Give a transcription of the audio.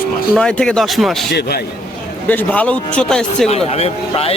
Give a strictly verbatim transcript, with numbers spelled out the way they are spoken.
নয় থেকে দশ মাস। জি ভাই। বেশ ভালো উচ্চতা এসছে এগুলো। আমি প্রায়।